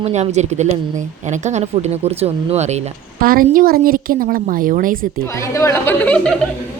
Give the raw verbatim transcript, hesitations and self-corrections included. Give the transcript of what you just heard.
ഞാൻ വിചാരിക്കത്തില്ല എന്ന്. എനക്കങ്ങനെ ഫുഡിനെ കുറിച്ച് ഒന്നും അറിയില്ല. പറഞ്ഞു പറഞ്ഞിരിക്കെ നമ്മളെ മയോണൈസ് എത്തി.